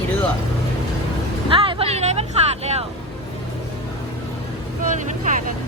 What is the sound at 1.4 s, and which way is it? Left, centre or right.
Vehicle, centre.